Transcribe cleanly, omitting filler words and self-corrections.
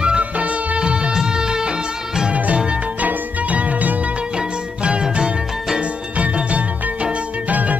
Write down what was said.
(no speech)